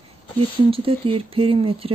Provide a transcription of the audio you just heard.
7-cidə deyir perimetri.